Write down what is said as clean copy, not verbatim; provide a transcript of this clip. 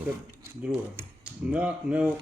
Друге. На